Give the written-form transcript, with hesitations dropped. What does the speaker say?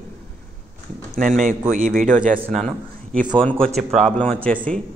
నేను మీకు ఈ వీడియో చేస్తున్నాను. ఈ ఫోన్కి వచ్చే ప్రాబ్లం వచ్చేసి.